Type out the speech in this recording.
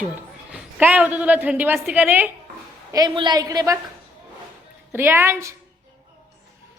काय होतं तुला? थंडी वाजते का रे? ए मुला, इकडे बघ. रियांश.